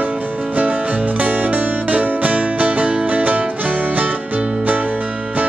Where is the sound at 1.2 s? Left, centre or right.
Right.